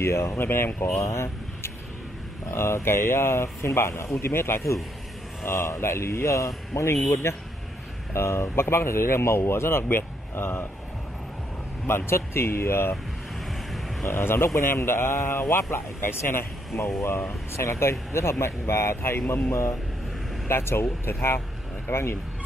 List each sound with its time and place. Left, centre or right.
0.0 s speech: left
0.4 s speech: left
0.9 s speech: left
7.3 s speech: left
12.1 s speech: left
13.5 s vehicle: centre
14.0 s speech: left
20.4 s speech: left